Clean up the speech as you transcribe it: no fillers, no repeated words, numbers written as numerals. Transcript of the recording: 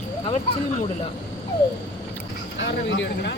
അവർ ചിൽ മൂഡിലാ. ആരുടെ വീഡിയോ എടുക്കണം?